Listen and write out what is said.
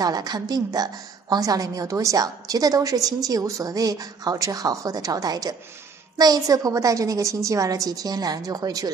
来看病的。黄小蕾没有多想，觉得都是亲戚无所谓，好吃好喝的招待着。那一次，婆婆带着那个亲戚玩了几天，两人就回去了。